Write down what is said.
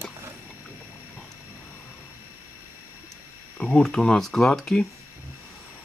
Гурт у нас гладкий.